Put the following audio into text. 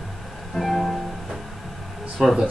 Swear if that.